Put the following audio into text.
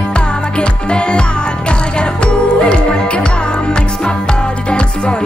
Gotta get ooh, makes my body dance for.